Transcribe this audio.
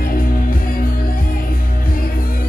Pray for me, pray for me.